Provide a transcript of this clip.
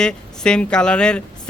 Same কালারের।